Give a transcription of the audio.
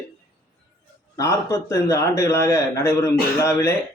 45 ஆண்டுகளாக நடைபெறும் இந்த விழாவிலே.